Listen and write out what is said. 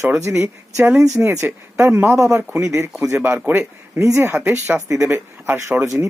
Sarojini challenge নিয়েছে তার মা বাবার খুনিদের খুঁজে বার করে নিজে হাতে শাস্তি দেবে। আর সরোজিনী।